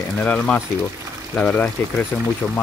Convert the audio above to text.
En el almácigo, la verdad es que crecen mucho más.